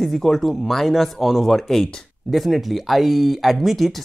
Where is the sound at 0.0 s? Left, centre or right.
Centre.